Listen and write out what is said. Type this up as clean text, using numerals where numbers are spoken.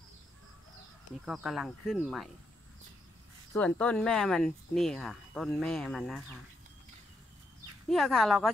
นี่ก็กำลังขึ้นใหม่ ส่วนต้นแม่มันนี่ค่ะ ต้นแม่มันนะคะ เนี่ยค่ะเราก็